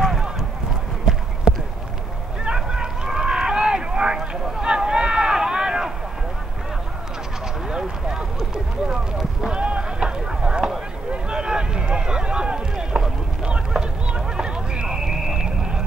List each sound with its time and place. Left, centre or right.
2.5 s run: centre
9.5 s run: right
13.5 s a sound: right
15.0 s clip-clop: centre